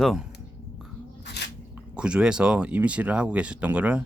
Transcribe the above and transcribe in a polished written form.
구조해서 임시를 하고 계셨던 거를.